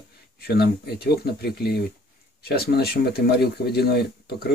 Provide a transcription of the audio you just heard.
Еще нам эти окна приклеивать. Сейчас мы начнем этой морилкой водяной покрывать.